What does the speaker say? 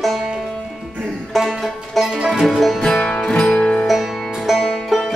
(no speech)